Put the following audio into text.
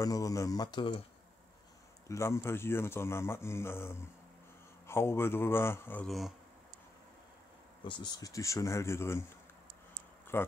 Nur so eine matte Lampe hier mit so einer matten Haube drüber. Also das ist richtig schön hell hier drin. Klar.